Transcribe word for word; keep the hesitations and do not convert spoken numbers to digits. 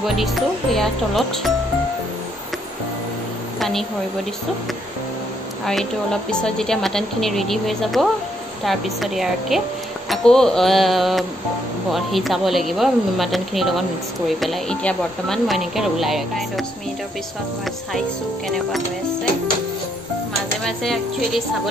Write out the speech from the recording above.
দিছোঁ, ইয়াৰ তলত পানী সৰিব দিছোঁ। আৰু এইটো অলপ পিছত যেতিয়া মাটনখিনি ৰেডি হৈ যাব, তাৰপিছত ইয়াৰকে আকৌ সিজাব লাগিব মাটনখিনিৰ লগত মিক্স কৰি পেলাই। এতিয়া বৰ্তমান মই এনেকৈ ওলাই ৰাখিছোঁ। প্ৰায় দহ মিনিটৰ পিছত মই চাইছোঁ কেনেকুৱা হৈ আছে। মাজে মাজে একচুৱেলি চাব।